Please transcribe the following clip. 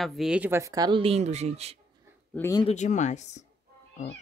Verde, vai ficar lindo, gente. Lindo demais. Ó.